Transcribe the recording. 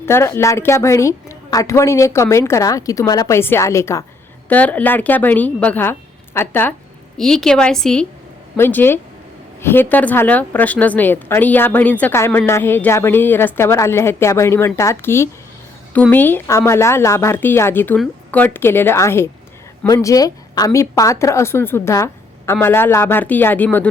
तर लाडक्या बहिणी, आठवणीने कमेंट करा की तुम्हाला पैसे आले का. तर लाडक्या बहिणी, बघा, आता eKYC म्हणजे हे तर झालं, प्रश्नच नाही आहेत. आणि या बहिणींचं काय म्हणणं आहे, ज्या बहिणी रस्त्यावर आलेल्या आहेत त्या बहिणी म्हणतात की तुम्ही आम्हाला लाभार्थी यादीतून कट केलेलं आहे, म्हणजे आम्ही पात्र असूनसुद्धा आम्हाला लाभार्थी यादीमधून.